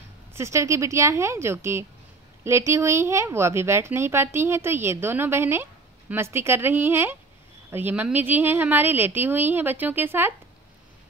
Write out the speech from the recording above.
Sister की बिटिया हैं जो कि लेटी हुई हैं, वो अभी बैठ नहीं पाती हैं, तो ये दोनों बहनें मस्ती कर रही हैं। और ये मम्मी जी हैं हमारी, लेटी हुई हैं बच्चों के साथ।